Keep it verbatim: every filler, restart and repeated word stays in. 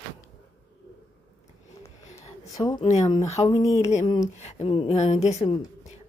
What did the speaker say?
So um, how many um, um, uh, this um,